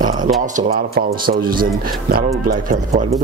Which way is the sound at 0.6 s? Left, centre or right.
Right.